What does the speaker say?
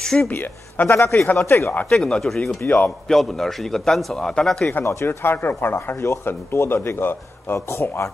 区别。那大家可以看到这个啊，这个呢就是一个比较标准的，是一个单层啊。大家可以看到，其实它这块呢还是有很多的这个孔啊。